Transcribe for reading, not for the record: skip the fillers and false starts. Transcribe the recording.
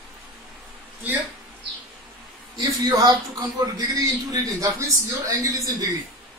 Clear? If you have to convert degree into radian, that means your angle is in degree.